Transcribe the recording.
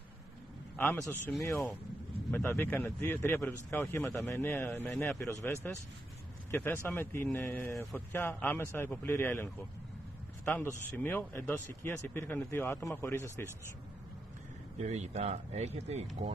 Άμεσα στο σημείο μεταβήκανε τρία πυροσβεστικά οχήματα με 9 πυροσβέστες και θέσαμε την φωτιά άμεσα υπό πλήρη έλεγχο. Φτάνοντας στο σημείο, εντός της οικίας υπήρχαν δύο άτομα χωρίς αισθήσεις τους. Κύριε Διοικητά, έχετε εικόνα;